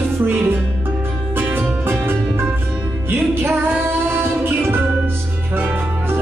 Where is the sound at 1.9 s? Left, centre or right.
Right.